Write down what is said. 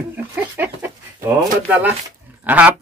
ओ, मत डाला। आप।